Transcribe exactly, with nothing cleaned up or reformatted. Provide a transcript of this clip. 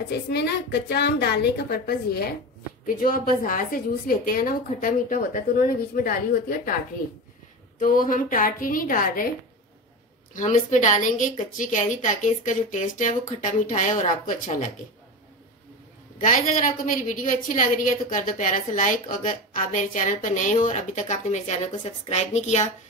अच्छा, इसमें ना कच्चा आम डालने का पर्पज़ ये है कि जो आप बाजार से जूस लेते हैं ना, वो खट्टा मीठा होता है, तो उन्होंने बीच में डाली होती है टाटरी। तो हम टाटरी नहीं डाल रहे, हम इसमें डालेंगे कच्ची कैरी, ताकि इसका जो टेस्ट है वो खट्टा मीठा है और आपको अच्छा लगे। गाइस, अगर आपको मेरी वीडियो अच्छी लग रही है तो कर दो प्यारा सा लाइक। अगर आप मेरे चैनल पर नए हो और अभी तक आपने मेरे चैनल को सब्सक्राइब नहीं किया।